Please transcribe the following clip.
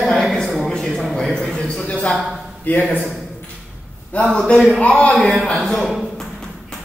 X 我们写成微分形式就是 dx。那么对于二元函数。